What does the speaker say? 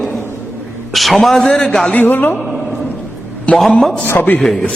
সমাজের গালি হলো মোহাম্মদ সবই হয়ে গেছে।